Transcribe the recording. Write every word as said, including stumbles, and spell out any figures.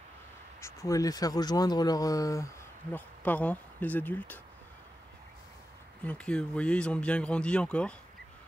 Je pourrais les faire rejoindre leurs, euh, leurs parents, les adultes. Donc vous voyez, ils ont bien grandi encore.